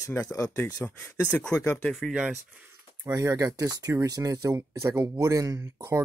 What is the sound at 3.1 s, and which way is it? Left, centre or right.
Speech, right.